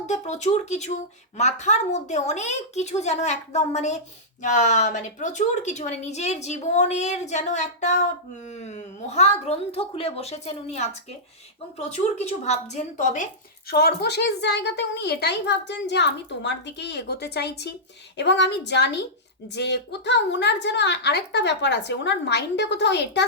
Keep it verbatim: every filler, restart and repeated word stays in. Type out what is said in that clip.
মধ্যে প্রচুর কিছু, মাথার মধ্যে অনেক কিছু যেন একদম মানে মানে প্রচুর কিছু, মানে নিজের জীবনের যেন একটা মহাগ্রন্থ খুলে বসেছেন উনি আজকে এবং প্রচুর কিছু ভাবছেন। তবে সর্বশেষ জায়গাতে উনি এটাই ভাবছেন যে আমি তোমার দিকেই এগোতে চাইছি এবং আমি জানি যে কোথাও ওনার যেন আরেকটা ব্যাপার আছে, ওনার মাইন্ডে কোথাও এটা।